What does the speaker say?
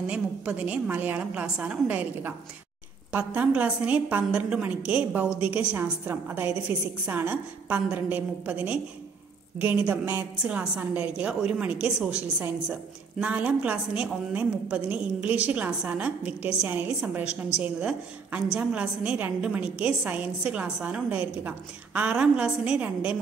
1:30 മലയാളം ക്ലാസ്സാണ് ഉണ്ടായിരിക്കുക. 10-ാം ക്ലാസ്സിന് 12 മണിക്ക് ഭൗതിക ശാസ്ത്രം, അതായത് ഫിസിക്സ് ആണ്. 12:30 ഗണിതം മാത്സ് ക്ലാസ്സാണ് ഉണ്ടായിരിക്കുക. 1 മണിക്ക് സോഷ്യൽ സയൻസ്. നാലാം ക്ലാസ്സിന് 1:30 ഇംഗ്ലീഷ് ക്ലാസ്സാണ് വിക്ടേഴ്സ് ചാനലിൽ സംപ്രേഷണം ചെയ്യുന്നത്. അഞ്ചാം ക്ലാസ്സിന് 2 മണിക്ക് സയൻസ് ക്ലാസ്സാണ് ഉണ്ടായിരിക്കുക. ആറാം ക്ലാസ്സിന് 2.